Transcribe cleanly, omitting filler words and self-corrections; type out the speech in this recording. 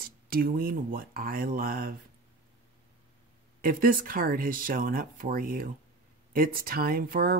Doing what I love. If this card has shown up for you, it's time for a